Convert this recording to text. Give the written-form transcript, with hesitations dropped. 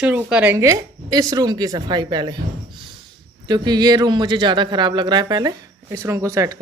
शुरू करेंगे इस रूम की सफाई पहले, क्योंकि ये रूम मुझे ज़्यादा ख़राब लग रहा है। पहले इस रूम को सेट।